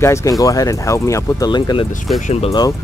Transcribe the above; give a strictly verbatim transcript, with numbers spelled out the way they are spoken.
Guys can go ahead and help me. I'll put the link in the description below.